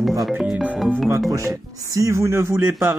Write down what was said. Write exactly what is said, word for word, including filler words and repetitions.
Vous rappuyez une fois, vous raccrochez. Si vous ne voulez pas